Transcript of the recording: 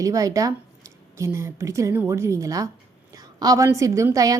தெளிவாயிட்டா என்னை பிடிக்கலன்னு ஓடிடுவீங்களா? அவன் சிறிதும்.